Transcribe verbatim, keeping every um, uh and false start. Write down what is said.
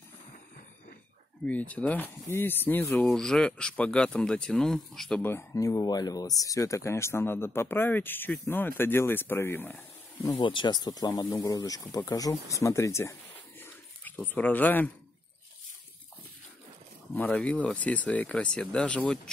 Видите, да? И снизу уже шпагатом дотянул, чтобы не вываливалось. Все это, конечно, надо поправить чуть-чуть, но это дело исправимое. Ну вот, сейчас тут вам одну гроздочку покажу. Смотрите, что с урожаем. Маравилла во всей своей красе. Даже вот.